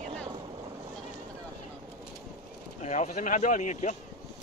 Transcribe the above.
Aí eu vou fazer minha rabiolinha aqui, ó.